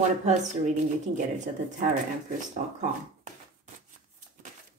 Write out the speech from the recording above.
Want a personal reading, you can get it at thetarotempress.com.